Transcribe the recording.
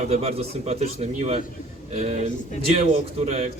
Bardzo sympatyczne, miłe dzieło, które